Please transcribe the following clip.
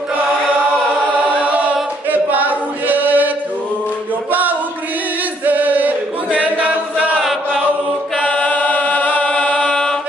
Eparu lyetu lyopaukriste. Kungenda kuzapauka.